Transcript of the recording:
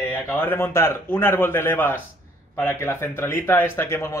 Acabar de montar un árbol de levas para que la centralita esta que hemos